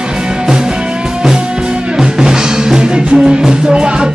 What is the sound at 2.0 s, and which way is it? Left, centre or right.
Music, centre.